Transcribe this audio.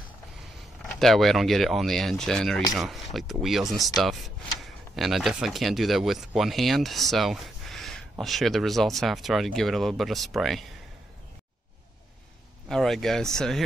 That way I don't get it on the engine or, you know, like the wheels and stuff. And I definitely can't do that with one hand, so I'll share the results after I give it a little bit of spray. Alright guys, so here